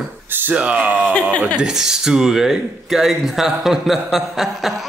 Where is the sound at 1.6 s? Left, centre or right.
Centre.